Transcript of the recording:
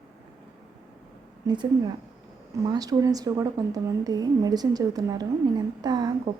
నిజంగా మా స్టూడెంట్స్లో కూడా కొంతమంది మెడిసిన్ చదువుతున్నారు. నేను ఎంత గొప్ప.